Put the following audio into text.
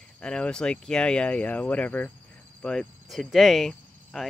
And I was like, yeah, yeah, yeah, whatever. But today, I